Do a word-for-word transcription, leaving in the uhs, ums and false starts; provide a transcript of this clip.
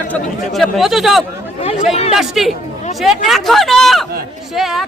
ছবি, সে প্রযোজক, সে ইন্ডাস্ট্রি, সে এখনো সে।